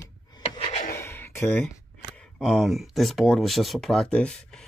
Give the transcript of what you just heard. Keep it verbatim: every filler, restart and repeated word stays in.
Okay. Um, this board was just for practice.